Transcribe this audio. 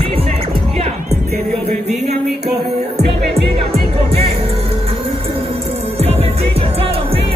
Dice, ya, que Dios bendiga a mi Dios bendiga a mi con él. Dios bendiga a todos los míos.